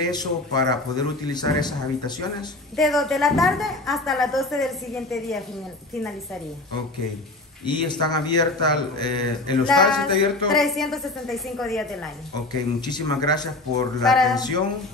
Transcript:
Eso para poder utilizar esas habitaciones. De 2 de la tarde hasta las 12 del siguiente día finalizaría. Ok. ¿Y están abiertas, el hostal está abierto? 365 días del año. Ok, muchísimas gracias por la atención.